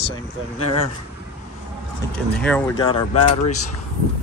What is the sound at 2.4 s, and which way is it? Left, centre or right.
Speech, centre.